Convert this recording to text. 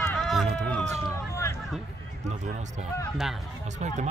You're not the one that's Not the one I was tagged. Nah. I was the.